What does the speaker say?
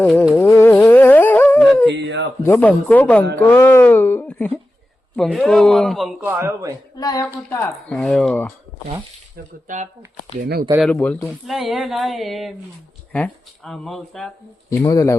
નથી. જો બંકો બંકો બંકો. મારો બંકો આવ્યો ભાઈ. લા, એક ઉતાર. આયો હા. એક ઉતાર. એને ઉતારેલું બોલ તું. લા, એ ના એ. હે? આમાં ઉતાર. એમાં તો.